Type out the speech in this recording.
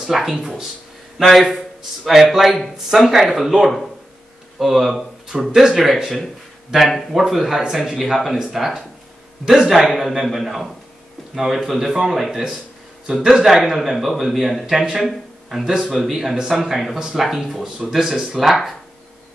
Slacking force. Now if I apply some kind of a load through this direction, then what will essentially happen is that this diagonal member now it will deform like this. So this diagonal member will be under tension and this will be under some kind of a slacking force. So this is slack.